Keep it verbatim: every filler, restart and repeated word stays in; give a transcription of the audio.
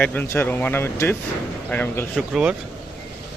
Adventure Oman আমির trip আগামীকাল শুক্রবার।